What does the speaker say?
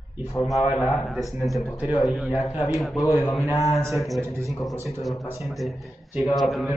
Y formaba la descendente posterior. Y acá había un juego de dominancia, que el 85% de los pacientes llegaba primero.